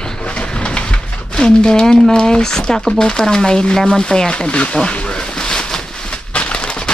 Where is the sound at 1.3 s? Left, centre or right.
Left.